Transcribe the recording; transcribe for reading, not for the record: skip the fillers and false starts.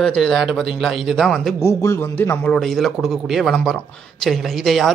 தெரியுது ஆடு பார்த்தீங்களா? இதுதான் வந்து கூகுள் வந்து நம்மளோட இதில் கொடுக்கக்கூடிய விளம்பரம், சரிங்களா? இதை யார்